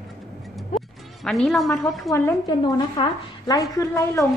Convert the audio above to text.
วันนี้เรามาทบทวนเล่นเปียโนนะคะ ไล่ขึ้นไล่ลง